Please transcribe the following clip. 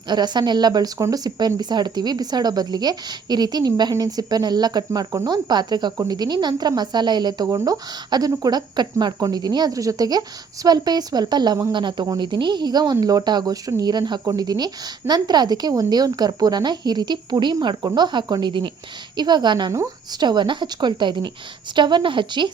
ರಸನೆಲ್ಲ ಬಳಸ್ಕೊಂಡು ಸಿಪ್ಪೆನ ಬಿಸಾಡ್ತೀವಿ. ಬಿಸಾಡೋ ಬದಲಿಗೆ ಈ ರೀತಿ ನಿಂಬೆಹಣ್ಣಿನ ಸಿಪ್ಪೆನೆಲ್ಲ ಕಟ್ ಮಾಡಿಕೊಂಡು ಒಂದು ಪಾತ್ರೆಗೆ ಹಾಕ್ಕೊಂಡಿದ್ದೀನಿ. ನಂತರ ಮಸಾಲ ಎಲೆ ತೊಗೊಂಡು ಅದನ್ನು ಕೂಡ ಕಟ್ ಮಾಡ್ಕೊಂಡಿದ್ದೀನಿ. ಅದ್ರ ಜೊತೆಗೆ ಸ್ವಲ್ಪ ಸ್ವಲ್ಪ ಲವಂಗನ ತೊಗೊಂಡಿದ್ದೀನಿ. ಈಗ ಒಂದು ಲೋಟ ಆಗೋಷ್ಟು ನೀರನ್ನು ಹಾಕ್ಕೊಂಡಿದ್ದೀನಿ. ನಂತರ ಅದಕ್ಕೆ ಒಂದೇ ಒಂದು ಕರ್ಪೂರನ ಈ ರೀತಿ ಪುಡಿ ಮಾಡಿಕೊಂಡು ಹಾಕ್ಕೊಂಡಿದ್ದೀನಿ. ಇವಾಗ ನಾನು ಸ್ಟವನ್ನು ಹಚ್ಕೊಳ್ತಾ ಇದ್ದೀನಿ. ಸ್ಟವನ್ನು ಹಚ್ಚಿ.